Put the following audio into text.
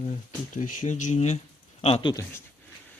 Tutaj siedzi, nie? A, tutaj jest.